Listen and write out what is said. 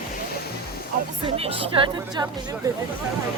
Abla, seni şikayet edeceğim, benim bedenimi.